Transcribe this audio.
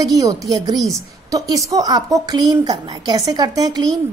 होती है, ग्रीस, तो इसको आपको क्लीन करना है। कैसे करते हैं क्लीन?